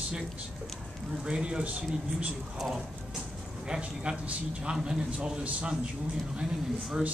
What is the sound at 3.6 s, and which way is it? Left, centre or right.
A man's voice, centre.